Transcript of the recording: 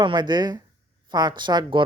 মধ্যে ফাঁক শাক।